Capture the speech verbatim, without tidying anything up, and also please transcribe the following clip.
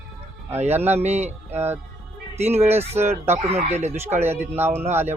अ, यांना मी अ, तीन वेळेस डॉक्युमेंट दिले दुष्काळ यादीत नाव न आल्या.